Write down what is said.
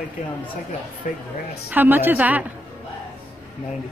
It's like that fake grass. How much is that? 90.